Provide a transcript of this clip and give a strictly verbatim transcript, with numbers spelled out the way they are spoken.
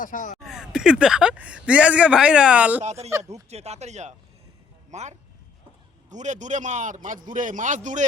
তুই আজকে ভাইরাল। তাড়াতাড়ি যা, ঢুকছে, তাড়াতাড়ি যা, মার দূরে দূরে মার, মাছ দূরে, মাছ দূরে।